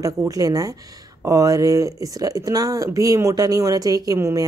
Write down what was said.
कूट लेना है और इतना भी मोटा नहीं होना चाहिए कि मुंह में।